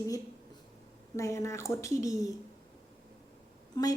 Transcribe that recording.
วิต ในอนาคตที่ดี ไม่